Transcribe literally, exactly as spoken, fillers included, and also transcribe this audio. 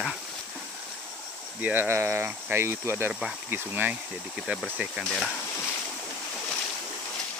Dia kayu itu ada rebah pergi sungai, jadi kita bersihkan dia lah.